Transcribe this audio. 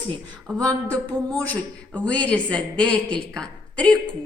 Вам допоможуть вирізати декілька трикутників.